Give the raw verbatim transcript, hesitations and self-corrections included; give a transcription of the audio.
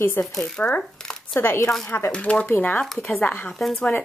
Piece of paper so that you don't have it warping up, because that happens when it